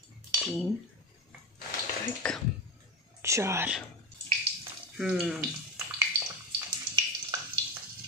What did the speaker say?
3, 1, 4।